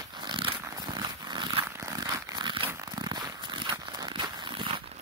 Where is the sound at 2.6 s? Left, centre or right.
Centre.